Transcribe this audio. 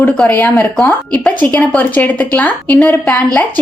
சூடு குறையாம இருக்கும். இப்ப சிக்கனை பொரிச்சு எடுத்துக்கலாம். இன்னொரு பேன்ல